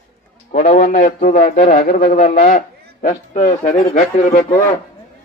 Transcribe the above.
ಕೊಡವನ್ನ ಎತ್ತುವುದು ಅಡ್ಡರ ಹಗರದಗದಲ್ಲ, ಎಷ್ಟು ಶರೀರ ಗಟ್ಟಿ ಇರಬೇಕು.